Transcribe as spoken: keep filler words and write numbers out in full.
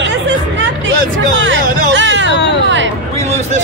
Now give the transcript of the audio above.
This is nothing. Come Let's go. on. Yeah, no, we, Oh, come on. We lose this.